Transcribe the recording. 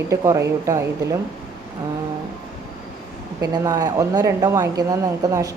കുറയും കേട്ടോ ഇതിലും. പിന്നെ ഒന്നോ രണ്ടോ വാങ്ങിക്കുന്നത് നിങ്ങൾക്ക് നഷ്ടം.